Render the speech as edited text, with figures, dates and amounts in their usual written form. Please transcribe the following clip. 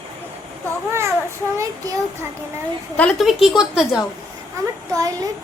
তখন আমার সঙ্গে কেউ থাকে না। তাহলে তুমি কি করতে যাও? আমার টয়লেট।